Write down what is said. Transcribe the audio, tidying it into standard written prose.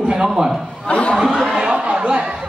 ใครร้องก่อน ใครร้องก่อนด้วย